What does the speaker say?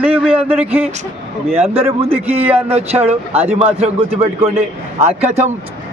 మీ అందరికీ, మీ అందరి ముందుకి అన్న వచ్చాడు, అది మాత్రం గుర్తుపెట్టుకోండి. అక్కతం.